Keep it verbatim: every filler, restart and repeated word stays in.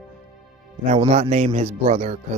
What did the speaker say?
And I will not name his brother, 'cause